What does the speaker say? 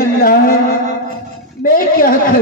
मिल रहा है, मैं क्या।